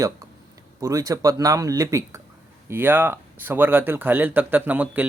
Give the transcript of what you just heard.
पूर्वीचे पदनाम लिपिक या संवर्गातील खालील तक्त्यात नमूद केले.